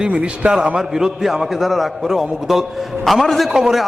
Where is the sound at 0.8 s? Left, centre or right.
Centre.